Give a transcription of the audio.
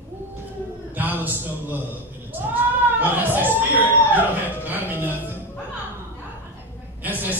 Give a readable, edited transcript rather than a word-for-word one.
Dollar store love and attention. Well, that's that spirit. You don't have to buy me nothing. That's that.